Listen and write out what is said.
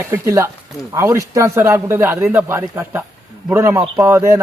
ಲೆಕ್ಕಕ್ಕಿಲ್ಲ. ಅವ್ರ ಇಷ್ಟ ಸರ್ ಆಗ್ಬಿಟ್ಟದೆ. ಅದರಿಂದ ಭಾರಿ ಕಷ್ಟ ಬಿಡು. ನಮ್ಮ ಅಪ್ಪ ಅದೇ.